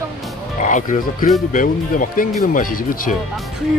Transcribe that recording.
아, 그래서 그래도 매운데 막 땡기는 맛이지, 그치? 막.